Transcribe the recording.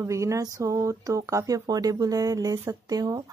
Beginners हो तो काफ़ी अफोर्डेबल है, ले सकते हो।